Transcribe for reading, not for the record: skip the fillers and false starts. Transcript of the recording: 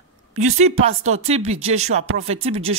You see Pastor TB Joshua, Prophet TB Joshua.